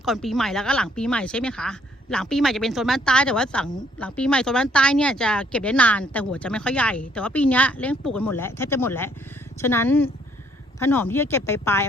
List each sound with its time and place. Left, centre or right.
0.0 s speech: centre